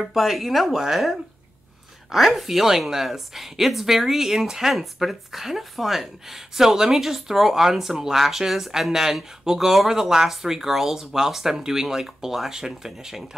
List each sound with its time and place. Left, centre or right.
0.0 s a woman's voice: centre